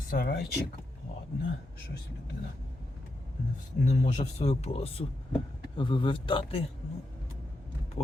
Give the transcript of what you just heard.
Сарайчик. Ладно, щось людина не може в свою полосу вивертати. Ну,